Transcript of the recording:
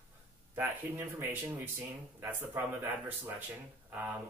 That hidden information we've seen, that's the problem of adverse selection.